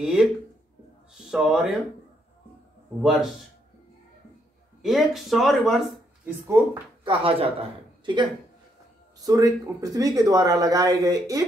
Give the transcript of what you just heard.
एक सौर वर्ष, एक सौर वर्ष इसको कहा जाता है। ठीक है, सूर्य पृथ्वी के द्वारा लगाए गए एक